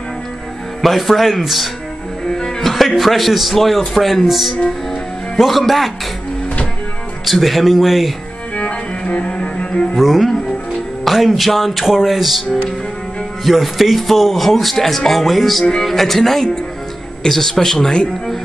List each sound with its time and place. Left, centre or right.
0.8 s speech: centre
2.2 s music: centre
2.6 s music: centre
3.0 s speech: centre
7.2 s speech: centre
8.5 s music: left
9.9 s a man's voice: centre
17.9 s a man's voice: left